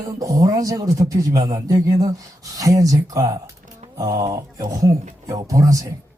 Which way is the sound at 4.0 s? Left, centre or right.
Right.